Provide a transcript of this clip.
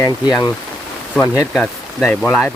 งเที่ยง ส่วนเฮ็ดก็ได้บ่หลาย